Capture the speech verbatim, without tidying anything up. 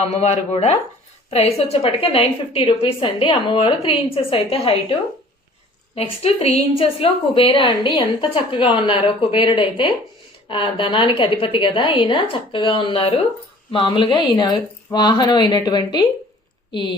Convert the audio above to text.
అమ్మవారు కూడా. Price వచ్చేపటికే nine fifty rupees అండి. అమ్మవారు త్రీ ఇంచెస్ అయితే height. Next three ఇంచెస్లో కుబేరా అండి. ఎంత చక్కగా ఉన్నారో కుబేరుడైతే. ఆ, ధనానికి అధిపతి కదా ఈయన, చక్కగా ఉన్నారు. మామూలుగా ఈయన వాహనం అయినటువంటి ఈ.